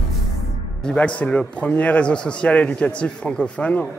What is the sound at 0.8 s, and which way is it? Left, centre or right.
A man's voice, centre.